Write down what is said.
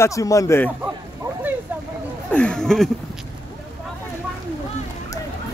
Got you Monday. Oh, please don't.